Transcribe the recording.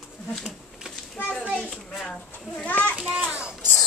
Wesley, not now.